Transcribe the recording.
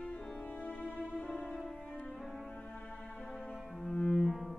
(no speech)